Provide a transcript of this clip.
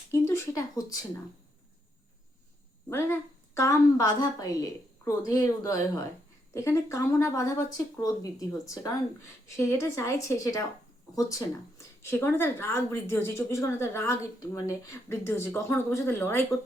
কিন্তু সেটা হচ্ছে না। বলে না, কাম বাধা পাইলে ক্রোধের উদয় হয়। তো এখানে কামনা বাধা পাচ্ছে, ক্রোধ বৃদ্ধি হচ্ছে, কারণ সে যেটা চাইছে সেটা হচ্ছে না, সে কারণে তার রাগ বৃদ্ধি হচ্ছে। 24 ঘন্টা তার রাগ মানে বৃদ্ধি হচ্ছে। কখনো তোমার সাথে লড়াই করতে।